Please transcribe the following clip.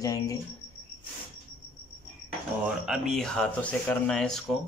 जाएंगे। और अभी हाथों से करना है इसको।